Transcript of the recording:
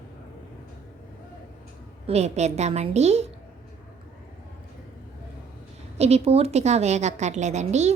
వేపేద్దామండి. ఇవి పూర్తిగా వేగక్కర్లేదండి.